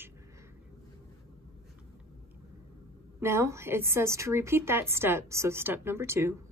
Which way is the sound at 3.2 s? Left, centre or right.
Centre.